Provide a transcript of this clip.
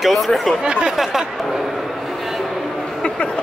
Go through.